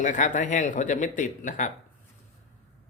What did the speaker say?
นะครับ ถ้าแห้งเขาจะไม่ติดนะครับ